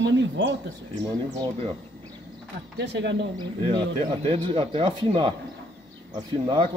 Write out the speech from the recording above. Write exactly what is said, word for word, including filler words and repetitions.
Queimando em volta, senhor. Queimando em volta aí, ó. Até chegar no, no É, até, até, até afinar. Afinar.